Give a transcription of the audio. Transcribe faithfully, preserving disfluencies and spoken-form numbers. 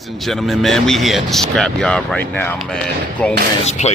And gentlemen, man, we here at the scrapyard right now, man. The grown man's play.